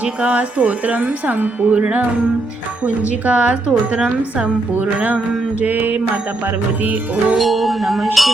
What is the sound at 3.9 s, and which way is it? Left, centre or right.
Speech, right.